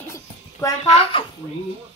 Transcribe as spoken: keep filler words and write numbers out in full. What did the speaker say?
Grandpa?